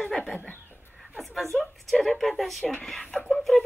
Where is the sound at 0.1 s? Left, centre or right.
Centre.